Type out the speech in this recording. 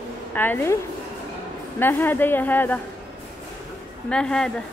علي، ما هذا يا هذا؟ ما هذا؟